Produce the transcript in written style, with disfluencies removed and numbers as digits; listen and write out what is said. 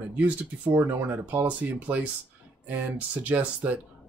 Had used it before, no one had a policy in place, and suggests that